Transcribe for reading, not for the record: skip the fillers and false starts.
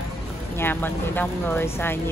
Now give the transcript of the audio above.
Nhà mình thì đông người xài nhiều.